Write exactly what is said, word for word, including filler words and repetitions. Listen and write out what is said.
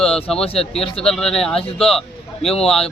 సమస్య తీర్చగలరనే ఆశతో మేము. ఆ.